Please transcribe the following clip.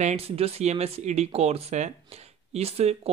friends, जो CMSED course है, इस